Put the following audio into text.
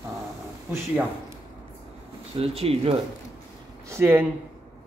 不需要。17日，先。